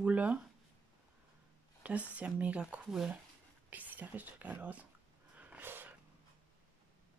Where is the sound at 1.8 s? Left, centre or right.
Right.